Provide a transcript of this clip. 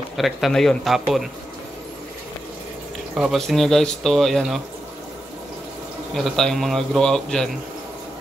Rekta na yon, tapon. Papansin nyo guys, to, ayan o. Meron tayong mga grow out dyan.